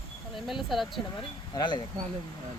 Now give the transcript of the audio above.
MLA sir వచ్చిండా మరి? రాలేదు. రాలేదు.